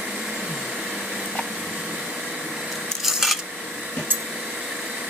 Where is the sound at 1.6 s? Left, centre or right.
Centre.